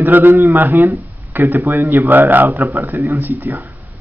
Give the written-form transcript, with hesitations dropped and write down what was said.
Dentro de una imagen que te pueden llevar a otra parte de un sitio.